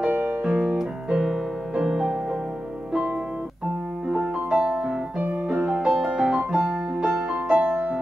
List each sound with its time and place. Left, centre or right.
0.1 s piano: right
0.4 s music: centre
4.1 s music: centre
5.9 s music: centre; by 8.0 s right